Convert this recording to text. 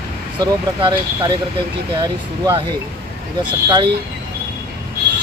सर्व प्रकारे कार्यकर्त्यांची तयारी सुरू आहे. उद्या सकाळी.